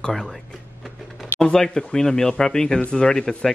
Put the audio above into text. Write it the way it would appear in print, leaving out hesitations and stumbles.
Garlic. I was like the queen of meal prepping because this is already the